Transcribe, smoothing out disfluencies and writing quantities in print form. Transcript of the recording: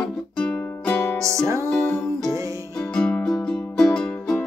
Someday.